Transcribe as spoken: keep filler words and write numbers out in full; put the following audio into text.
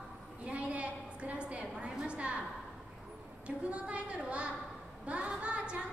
依頼で作らせてもらいました。曲のタイトルは「ばあばあちゃん。